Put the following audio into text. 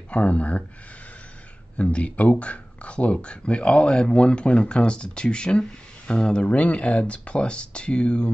Armor, and the Oak Cloak. They all add 1 point of constitution. The ring adds +2.